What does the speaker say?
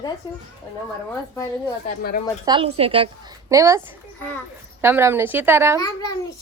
જાશું અને અમારા મસ્તભાઈ જો અત્યારમાં રમત ચાલુ છે કાંક, નહીં બસ? રામ રામ ને સીતારામ. રામ રામ.